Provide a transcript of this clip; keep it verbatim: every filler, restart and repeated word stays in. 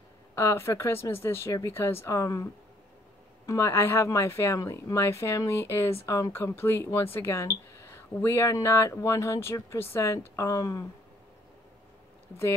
uh, for Christmas this year because um my I have my family. My family is um complete once again. We are not one hundred percent um there.